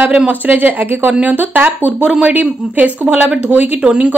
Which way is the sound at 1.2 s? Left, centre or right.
Right.